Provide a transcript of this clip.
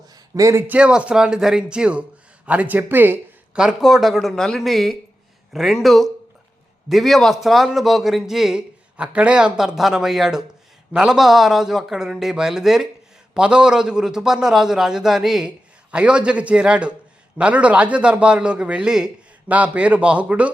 నేనిచ్చే వస్త్రాన్ని ధరించి అని చెప్పి కర్కోటకుడు నలుని 2 దివ్య వస్త్రాలను బహుకరించి అక్కడే అంతర్ధానమయ్యాడు. నలమహారాజు అక్కడి నుండి బయలుదేరి 10వ రోజుకు ఋతుపర్ణరాజు రాజధాని అయోధ్యకు చేరాడు. నలుడు రాజ్య దర్బారులోకి వెళ్ళి, నా పేరు బాహుకుడు.